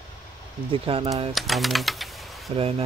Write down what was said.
दिखाना है, सामने रहना।